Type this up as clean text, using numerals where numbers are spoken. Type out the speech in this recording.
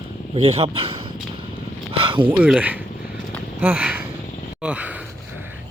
โอเคครับ หูอื้อเลย ก็